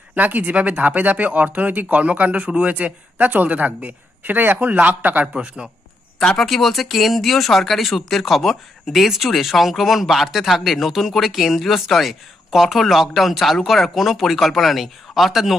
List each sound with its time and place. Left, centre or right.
0.1 s speech: right
4.6 s speech: right
5.3 s speech: right
6.1 s speech: centre